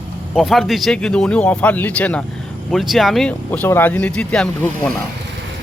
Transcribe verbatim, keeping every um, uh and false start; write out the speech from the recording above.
Offer দিচ্ছে, কিন্তু উনি অফার নিচ্ছে না, বলছে আমি ওসব রাজনীতিতে আমি ঢুকবো না।